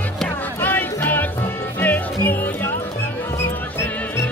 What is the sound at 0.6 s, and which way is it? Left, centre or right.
Music, left.